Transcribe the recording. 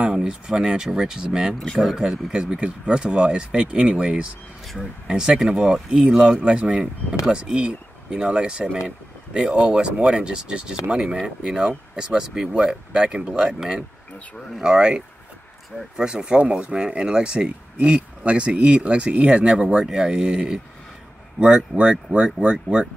On these financial riches, man. Because first of all, it's fake anyways. That's right. And second of all, E love, like man, and plus E, you know, like I said, man, they owe us more than just money, man. You know, it's supposed to be what back in blood, man. That's right. All right. That's right. First and foremost, man. And like I say, E has never worked. Work, work, work, work, work.